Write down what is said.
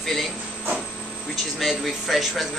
Filling, which is made with fresh raspberry.